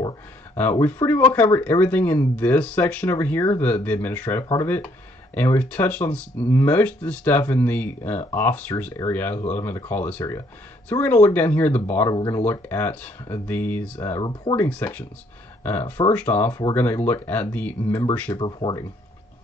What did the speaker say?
We've pretty well covered everything in this section over here, the administrative part of it, and we've touched on most of the stuff in the officers area, is what I'm going to call this area. So we're going to look down here at the bottom. We're going to look at these reporting sections. First off, we're going to look at the membership reporting.